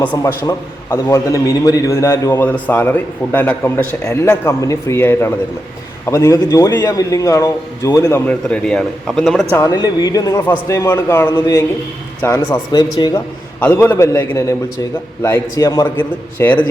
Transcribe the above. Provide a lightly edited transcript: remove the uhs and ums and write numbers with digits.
താമസം, ഭക്ഷണം, അതുപോലെ തന്നെ മിനിമം ഒരു 20,000 രൂപ മുതൽ salary, food and accommodation എല്ലാം കമ്പനി ഫ്രീ ആയിട്ടാണ് തരുന്നത്. അപ്പോൾ നിങ്ങൾക്ക് ജോലി ചെയ്യാൻ വില്ലിംഗ് ആണോ? ജോലി നമ്മളടുത്ത് റെഡിയാണ്. അപ്പം നമ്മുടെ ചാനലിലെ വീഡിയോ നിങ്ങൾ ഫസ്റ്റ് ടൈമാണ് കാണുന്നത് എങ്കിൽ ചാനൽ സബ്സ്ക്രൈബ് ചെയ്യുക, അതുപോലെ bell icon enable ചെയ്യുക, ലൈക്ക് ചെയ്യാൻ മറക്കരുത്, ഷെയർ.